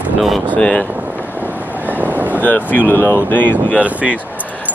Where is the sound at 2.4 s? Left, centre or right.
Left.